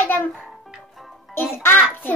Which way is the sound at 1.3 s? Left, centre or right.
Left.